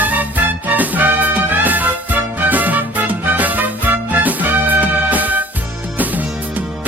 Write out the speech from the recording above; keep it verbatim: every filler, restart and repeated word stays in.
(no speech)